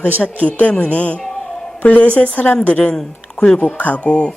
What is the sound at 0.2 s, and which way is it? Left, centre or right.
A woman's voice, left.